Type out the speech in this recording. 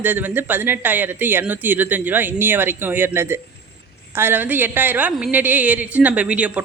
அது வந்து 18,225 ரூபா இன்னிய வரைக்கும் உயர்ந்தது. அதில் வந்து 8,000 ரூபா முன்னாடியே ஏறிடுச்சு நம்ம வீடியோ போட்டோம்.